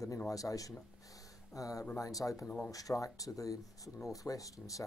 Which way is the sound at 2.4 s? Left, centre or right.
Centre.